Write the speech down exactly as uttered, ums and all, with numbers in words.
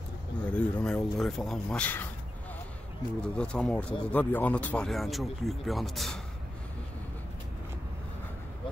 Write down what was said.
Böyle yürüme yolları falan var. Burada da tam ortada da bir anıt var, yani çok büyük bir anıt.